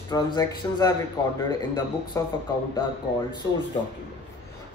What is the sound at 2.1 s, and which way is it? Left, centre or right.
Speech, centre.